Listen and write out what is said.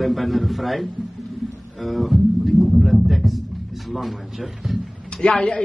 Bij de refrein. Want die couplet tekst is lang, weet je. Ja.